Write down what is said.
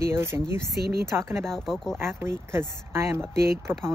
Videos and you see me talking about Vocal Athlete, because I am a big proponent.